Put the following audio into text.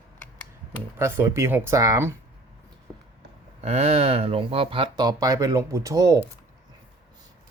นี่พระสวยปี63หลวงพ่อพัดต่อไปเป็นหลวงปู่โชค